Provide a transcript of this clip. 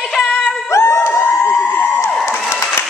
Take care! Woo!